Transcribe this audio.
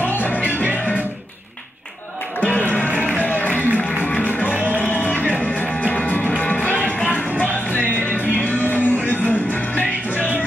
You get. Oh, yeah. But what's puzzling you is the nature.